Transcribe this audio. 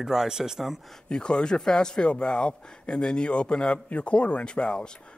Dry system. You close your FastFill valve, and then you open up your 1/4 inch valves.